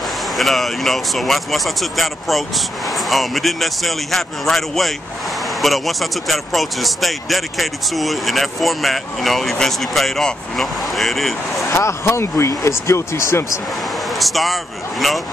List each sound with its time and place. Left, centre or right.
0.4 s speech: centre
11.7 s speech: left
14.0 s speech: centre